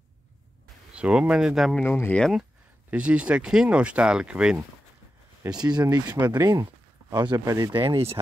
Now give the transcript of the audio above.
So, meine Damen und Herren, das ist der Kinostall gewesen. Es ist ja nichts mehr drin, außer bei den Tennis.